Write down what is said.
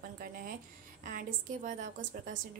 Open करना है। And इसके बाद आपको इस प्रकार से।